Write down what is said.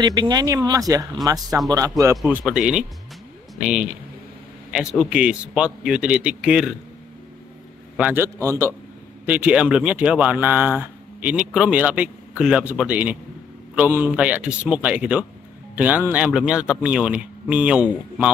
Strippingnya ini emas ya, emas campur abu-abu seperti ini. Nih, SUG Sport Utility Gear. Lanjut untuk 3D emblemnya dia warna ini chrome ya, tapi gelap seperti ini. Chrome kayak di smoke kayak gitu. Dengan emblemnya tetap Mio nih, Mio.